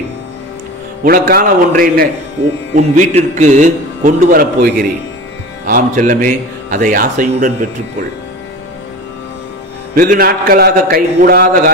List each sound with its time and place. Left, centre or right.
1.0 s a man's voice: right
9.9 s a man's voice: right